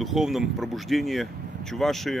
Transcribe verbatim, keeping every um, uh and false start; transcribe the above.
Духовном пробуждении Чувашии.